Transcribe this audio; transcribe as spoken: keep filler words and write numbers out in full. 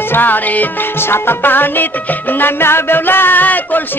সারে সাঁতার পানিত নামিয়া বেউলা কলসি।